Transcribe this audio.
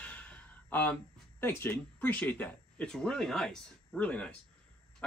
Thanks, Jaden. Appreciate that. It's really nice. Really nice.